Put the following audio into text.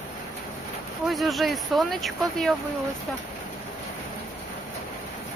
Ось уже і сонечко з'явилося.